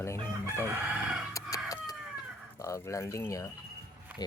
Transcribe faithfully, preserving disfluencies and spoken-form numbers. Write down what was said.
Pala yun, namatay. Pag landing niya,